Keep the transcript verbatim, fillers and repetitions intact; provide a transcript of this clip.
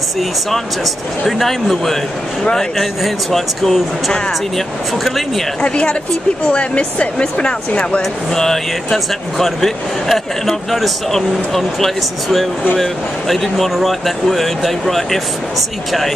The scientist who named the word, right. And, and hence why it's called Tridentaenia ah. fuckeliana. Have you had a few people uh, mis mispronouncing that word? Uh, yeah, it does happen quite a bit. And I've noticed on, on places where, where they didn't want to write that word, they write F C K.